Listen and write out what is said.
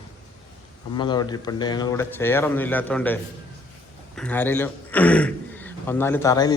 അമ്മ തോട്ടിരിപ്പുണ്ട്. ഞങ്ങളിവിടെ ചെയറൊന്നും ഇല്ലാത്തതുകൊണ്ട് ആരെങ്കിലും വന്നാൽ തറയിൽ.